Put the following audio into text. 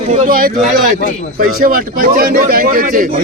Photo आहेत, video आहेत, पैसे वाटपाचे आणि बँकेचे.